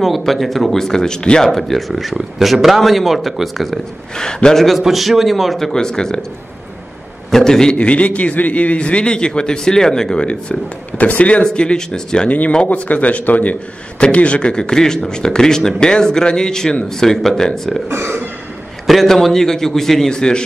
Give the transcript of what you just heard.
Могут поднять руку и сказать, что я поддерживаю Шиву. Даже Брахма не может такое сказать. Даже Господь Шива не может такое сказать. Это великие из великих в этой вселенной, говорится. Это вселенские личности. Они не могут сказать, что они такие же, как и Кришна, потому что Кришна безграничен в своих потенциях. При этом он никаких усилий не совершает.